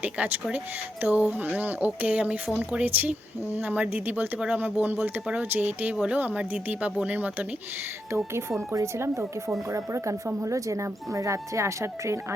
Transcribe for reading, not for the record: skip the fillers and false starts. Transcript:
কাজ করে। তো ওকে আমি ফোন করেছি। আমার দিদি বলতে পারো, আমার বোন বলতে পারো, যেইটাই বলো, আমার দিদি বা বোনের মতনই। তো ওকে ফোন করেছিলাম। তো ওকে ফোন করার পরে কনফার্ম হলো যে না, রাত্রে আসার ট্রেন।